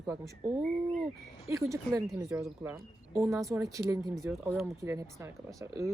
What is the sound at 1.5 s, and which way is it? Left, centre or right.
Speech, centre.